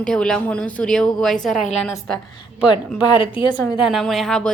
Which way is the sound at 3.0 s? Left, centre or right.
Left.